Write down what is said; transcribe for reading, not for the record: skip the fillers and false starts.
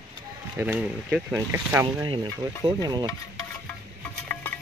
Thì mình trước mình cắt xong thì mình phải quét thuốc nha mọi người.